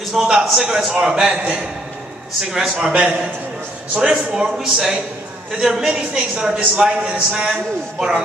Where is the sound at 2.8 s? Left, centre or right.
Right.